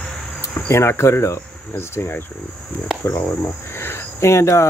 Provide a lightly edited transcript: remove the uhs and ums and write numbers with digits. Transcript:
And I cut it up as a teenager and put it all over my... And